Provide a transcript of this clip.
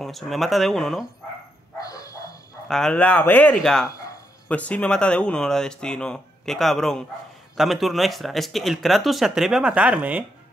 Con eso me mata de uno, ¿no? ¡A la verga! Pues sí me mata de uno la destino. Qué cabrón. Dame turno extra. Es que el Kratos se atreve a matarme, ¿eh?